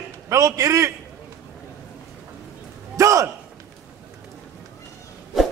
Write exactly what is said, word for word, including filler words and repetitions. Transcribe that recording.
Belok kiri. Jalan.